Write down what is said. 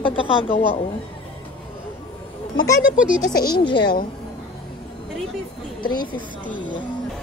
Pagkakagawa, oh. Magkano po dito sa Angel? 350. 350.